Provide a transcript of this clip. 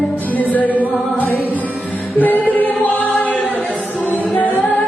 Не займай, не тримай мене сумне.